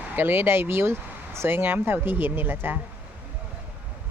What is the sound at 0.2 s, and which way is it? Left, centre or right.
Speech, right.